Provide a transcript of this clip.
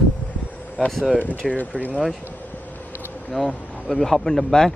That's the interior pretty much. You know, let me hop in the back.